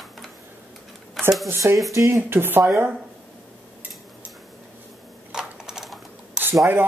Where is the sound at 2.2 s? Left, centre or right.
Right.